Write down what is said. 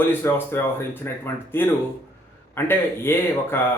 police వ్యవస్థ వ్యవహరించినటువంటి తీరు అంటే ఏ ఒక